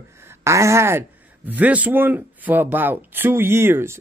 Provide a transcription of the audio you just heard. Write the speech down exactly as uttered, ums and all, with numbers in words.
I had this one for about two years.